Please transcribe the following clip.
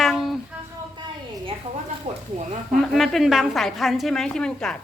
ถ้าเข้าใกล้อย่างเงี้ยเขาก็จะหดหัวมากกว่า มันเป็นบางสายพันธุ์ใช่ไหมที่มันกัด